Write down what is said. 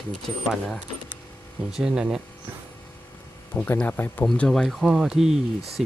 ถึง 7 วันนะ อย่างเช่นอันเนี้ย ผมก็นับไป ผมจะไว้ข้อที่